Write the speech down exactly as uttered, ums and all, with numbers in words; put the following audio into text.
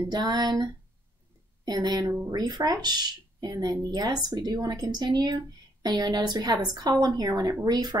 Done, and then refresh, and then yes, we do want to continue. And you'll notice we have this column here. When it refreshes,